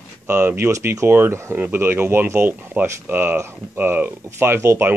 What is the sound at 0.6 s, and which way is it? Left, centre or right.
Speech, right.